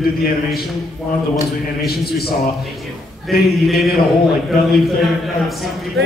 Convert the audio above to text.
Did the animation, one of the animations we saw, they made a whole like belly thing. People.